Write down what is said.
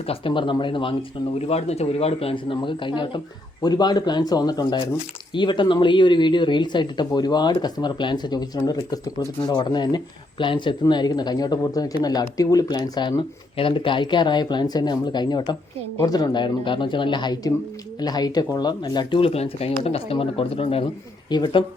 Customer നമ്മളെ നിന്ന് വാങ്ങിച്ചിട്ടുണ്ട്. ഒരുപാടെന്ന് വെച്ചാൽ ഒരുപാട് പ്ലാന്റ്സ് നമുക്ക് കഴിഞ്ഞ വട്ടം ഒരുപാട് പ്ലാന്റ്സ് വന്നിട്ടുണ്ടായിരുന്നു. ഈ വട്ടം നമ്മൾ ഈ ഒരു വീഡിയോ റീൽസ് ആയിട്ടിട്ടപ്പോൾ ഒരുപാട് കസ്റ്റമർ പ്ലാന്റ്സ് ചോദിച്ചിട്ടുണ്ട്, റിക്വസ്റ്റ് കൊടുത്തിട്ടുണ്ട്. ഉടനെ തന്നെ പ്ലാന്റ്സ് എത്തുന്നതായിരിക്കും. കഴിഞ്ഞ വട്ടം കൊടുത്തതെന്ന് വെച്ചാൽ നല്ല അടിപൊളി പ്ലാന്റ്സ് ആയിരുന്നു. ഏതാണ്ട് കായ്ക്കാറായ പ്ലാന്റ്സ് തന്നെ നമ്മൾ കഴിഞ്ഞ വട്ടം കൊടുത്തിട്ടുണ്ടായിരുന്നു. കാരണം വെച്ചാൽ നല്ല ഹൈറ്റൊക്കെ ഉള്ള നല്ല അടിപൊളി പ്ലാന്റ്സ് കഴിഞ്ഞ വട്ടം കസ്റ്റമറിന് കൊടുത്തിട്ടുണ്ടായിരുന്നു. ഈ വട്ടം.